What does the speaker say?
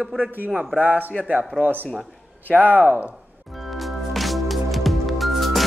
Por aqui, um abraço e até a próxima. Tchau!